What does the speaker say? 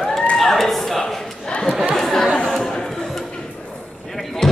I'll get stuck.